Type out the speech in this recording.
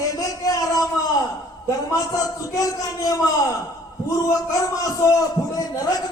के आराम, कर्माचा चुकेल का नियम, पूर्व कर्म असो पुढे नरक.